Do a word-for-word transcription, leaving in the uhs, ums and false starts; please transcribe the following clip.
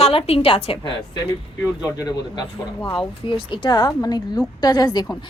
Colour তিনটা আছে। হ্যাঁ, সেমি পিওর জর্জেটের মধ্যে কাজ করা। ওয়াও ভিউয়ার্স, এটা মানে লুকটা জাস্ট দেখুন।